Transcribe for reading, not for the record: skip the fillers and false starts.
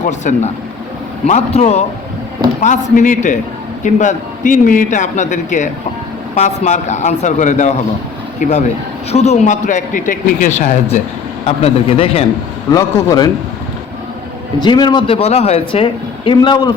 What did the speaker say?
করছেন না, মাত্র 5 মিনিটে কিংবা 3 মিনিটে আপনাদেরকে 5 মার্ক আনসার করে দেওয়া হলো। কিভাবে? শুধুমাত্র একটি টেকনিকের সাহায্যে। আপনাদেরকে দেখেন, লক্ষ্য করেন, জিমের মধ্যে বলা হয়েছে ইমলাউল।